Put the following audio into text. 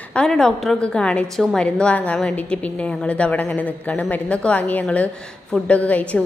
അങ്ങനെ ഡോക്ടറൊക്കെ കാണിച്ചു, മരുന്ന് വാങ്ങാൻ വേണ്ടിയിട്ട്. പിന്നെ ഞങ്ങളിത് അവിടെ അങ്ങനെ നിൽക്കുകയാണ്. മരുന്നൊക്കെ വാങ്ങി ഞങ്ങൾ ഫുഡൊക്കെ കഴിച്ച്.